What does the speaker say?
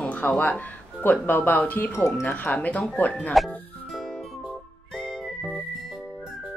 ของเขาอะกดเบาๆที่ผมนะคะไม่ต้องกดหนัก